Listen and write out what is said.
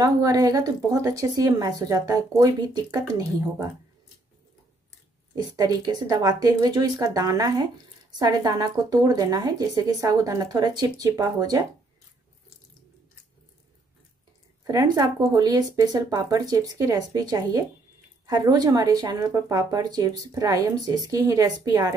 हुआ रहेगा तो बहुत अच्छे से ये मैश हो जाता है, कोई भी दिक्कत नहीं होगा। इस तरीके से दबाते हुए जो इसका दाना है सारे दाना को तोड़ देना है, जैसे कि साबूदाना थोड़ा चिपचिपा हो जाए। फ्रेंड्स, आपको होली स्पेशल पापड़ चिप्स की रेसिपी चाहिए, हर रोज हमारे चैनल पर पापड़ चिप्स फ्राइम्स इसकी ही रेसिपी आ रही।